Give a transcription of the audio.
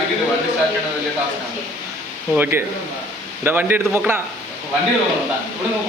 വണ്ടി സ്റ്റാർട്ട് ചെയ്യണത് വലിയ ടാസ്ക്കാണ്. ഓക്കെ, ഇതാ വണ്ടി എടുത്ത് പൊക്കടാ. വണ്ടി ഇവിടെ.